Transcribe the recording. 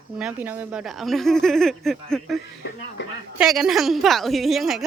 นะพี่น้องเอ้ย บ่าวดาวนะ แท้ก็นั่งเฝ้าอยู่ ยังให้เข